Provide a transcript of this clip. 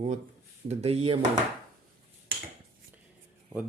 От додаємо.